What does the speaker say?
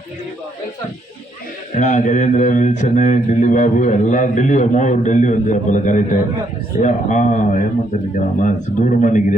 கஜேந்திர, வில்சனு, டெல்லி பாபு எல்லாம் டெல்லி ஒரு டெல்லி வந்து அப்போ கரெக்டு. ஏமாந்து நிற்கிறான், தூரமாக நிற்கிறேன்.